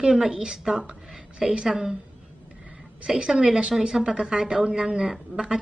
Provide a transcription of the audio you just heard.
Kayo mai-stuck sa isang relasyon, isang pagkakataon lang na baka.